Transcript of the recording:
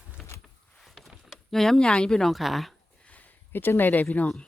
ย่อยย้ำยางอยู่พี่น้องค่ะ เฮ็ดจังใดได้พี่น้อง